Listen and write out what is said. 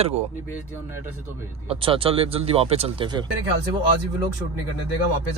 तेरे को? नहीं, भेज दिया उन्होंने, एड्रेस तो भेज दिया। अच्छा चल जल्दी वहाँ पे चलते फिर। मेरे ख्याल से वो आज ही व्लॉग शूट नहीं करने देगा, वहाँ पे।